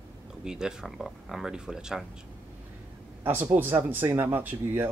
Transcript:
It'll be different, but I'm ready for the challenge. Our supporters haven't seen that much of you yet.